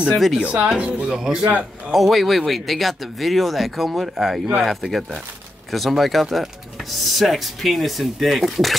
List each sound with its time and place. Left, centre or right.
0.1 s speech: centre
0.4 s speech: right
1.4 s speech: right
1.9 s speech: centre